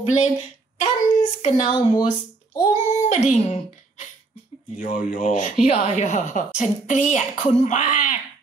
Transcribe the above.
Problem ganz genau muss unbedingt. Ja, ja. Ja, ja. ฉันเกลียดคุณมาก